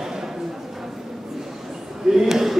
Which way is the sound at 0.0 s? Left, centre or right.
Centre.